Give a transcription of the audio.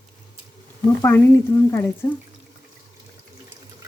मग पाणी निथळून काढायचं.